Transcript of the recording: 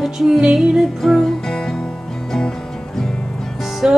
But you needed proof. So.